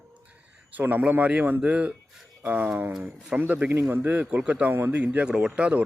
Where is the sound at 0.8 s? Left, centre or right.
Right.